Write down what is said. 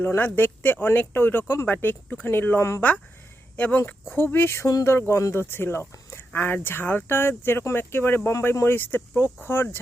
না, দেখতে অনেকটা ওই রকম, বাট একটুখানি লম্বা এবং খুবই সুন্দর গন্ধ ছিল। আর ঝালটা যেরকম একেবারে বোম্বাই মরিচতে প্রখর।